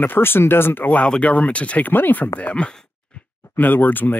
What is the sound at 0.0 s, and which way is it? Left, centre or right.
Speech, left.